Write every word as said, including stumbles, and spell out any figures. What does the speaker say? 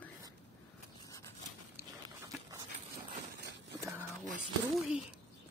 Та ось другий.